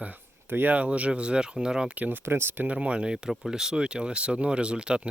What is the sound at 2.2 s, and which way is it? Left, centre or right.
Speech, right.